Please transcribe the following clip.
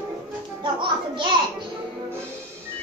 They're off again.